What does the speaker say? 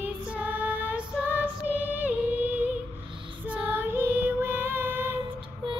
Jesus loves me, so he went.